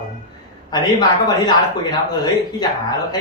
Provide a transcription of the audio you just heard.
อันนี้มาก็มาที่ร้านแล้วคุยกันครับเออเฮ้ยพี่จะหารถให้